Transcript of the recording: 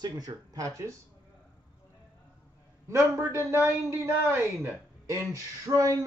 Signature patches. Number to 99, Enshrinement.